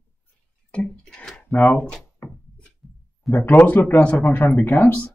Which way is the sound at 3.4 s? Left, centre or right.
Left.